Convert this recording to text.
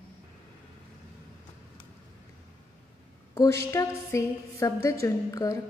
कोष्टक से शब्द चुनकर।